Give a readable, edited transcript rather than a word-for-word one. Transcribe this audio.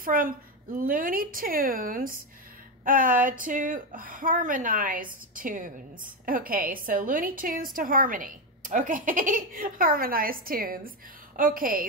From Looney Tunes to Harmonized Toonz. Okay, so Looney Tunes to Harmony. Okay, Harmonized Tunes. Okay,